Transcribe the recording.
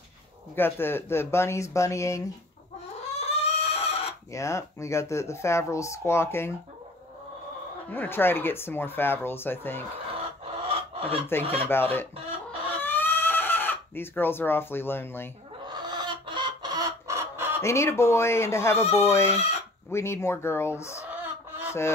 We've got the bunnies bunnying. Yeah, we got the Faverolles squawking. I'm going to try to get some more Faverolles, I think. I've been thinking about it. These girls are awfully lonely. They need a boy, and to have a boy, we need more girls. So.